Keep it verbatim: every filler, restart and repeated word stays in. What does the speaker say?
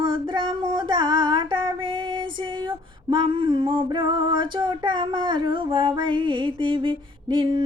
సముద్రము దాటవేసియు మమ్ము బ్రోచుట మరువవైతివి. నిన్ను.